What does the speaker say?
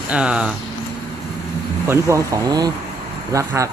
ผลพวงของ ราคา